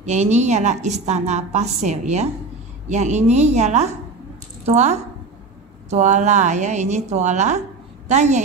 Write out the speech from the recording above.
Yang ini ialah Istana Pasir ya. Yang ini ialah Tuala ya, ini Tuala. Dan yang